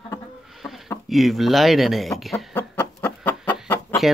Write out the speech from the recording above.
You've laid an egg. Can